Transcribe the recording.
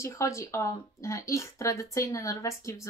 Jeśli chodzi o ich tradycyjny norweski